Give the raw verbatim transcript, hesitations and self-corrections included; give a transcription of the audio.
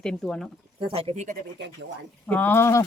เต็มตัวเนาะ ถ้าใส่กะทิก็จะเป็นแกงเขียวหวาน อ๋อ